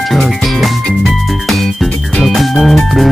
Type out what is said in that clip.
Jackson. Happy birthday.